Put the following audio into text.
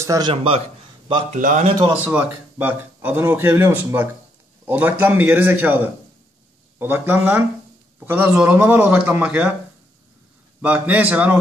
Göstereceğim bak. Bak lanet olası bak. Bak adını okuyabiliyor musun bak. Odaklan bir geri zekalı. Odaklan lan. Bu kadar zor olmamalı odaklanmak ya. Bak neyse ben.